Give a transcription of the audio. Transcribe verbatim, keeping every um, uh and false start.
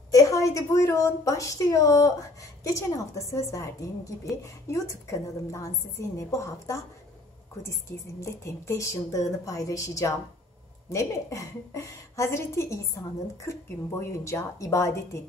E haydi buyurun, başlıyor. Geçen hafta söz verdiğim gibi YouTube kanalımdan sizinle bu hafta Kudüs gezimde Temptation Dağı'nı paylaşacağım. Ne mi? Hazreti İsa'nın kırk gün boyunca ibadet ettiği